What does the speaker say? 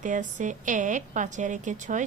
আছে 1, 5 আর 1 6।